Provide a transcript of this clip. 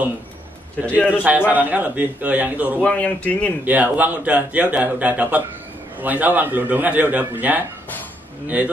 Jadi harus saya sarankan lebih ke yang itu, uang yang dingin. Ya, uang udah, dia udah dapat uang, saya uang gelondongan dia udah punya. Ya itu.